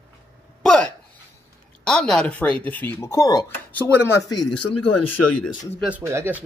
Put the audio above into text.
But I'm not afraid to feed my coral. So what am I feeding? So let me go ahead and show you this. This is the best way. I guess.